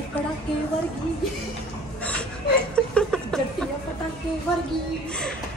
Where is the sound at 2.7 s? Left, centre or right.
Centre.